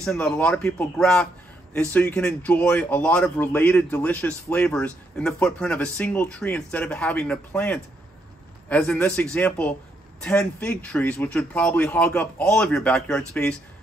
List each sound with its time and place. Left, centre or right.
0.0 s speech: centre